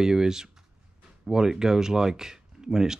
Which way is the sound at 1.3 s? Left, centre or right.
Centre.